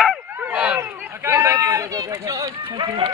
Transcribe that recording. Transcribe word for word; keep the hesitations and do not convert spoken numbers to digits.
One. Okay, thank you. Thank you.